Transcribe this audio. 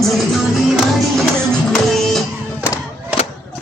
തൂകി.